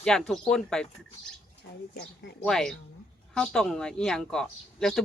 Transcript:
ย้านทุกคนไป ใช้วิจารณญาณ ไว้ เอาเนาะ เฮาต้องอิหยังเกาะแล้วแต่